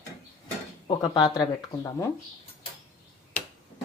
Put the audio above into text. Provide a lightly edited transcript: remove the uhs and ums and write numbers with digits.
ఒక పాత్ర పెట్టుకుందాము.